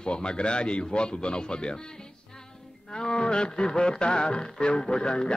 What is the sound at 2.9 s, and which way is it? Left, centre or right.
A man's voice, left.